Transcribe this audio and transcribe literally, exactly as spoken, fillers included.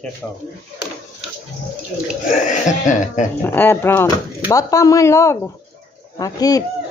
É, pronto. Bota pra mãe logo. Aqui.